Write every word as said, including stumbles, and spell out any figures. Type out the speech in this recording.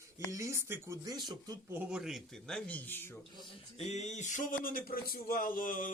І лізти куди, щоб тут поговорити? Навіщо? І що воно не працювало?